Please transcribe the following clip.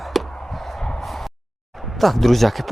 Так, друзяки.